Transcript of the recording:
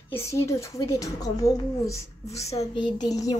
Essayez de trouver des trucs en bambou, vous savez, des lits.